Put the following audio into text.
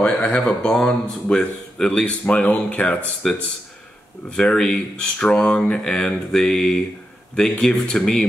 I have a bond with at least my own cats that's very strong, and they give to me.